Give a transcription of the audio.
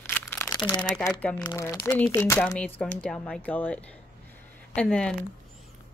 And then I got gummy worms. Anything gummy is going down my gullet. And then